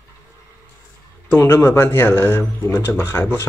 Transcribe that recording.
冻这么半天了，你们怎么还不上？